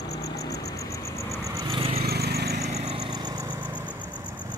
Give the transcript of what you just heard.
(no speech)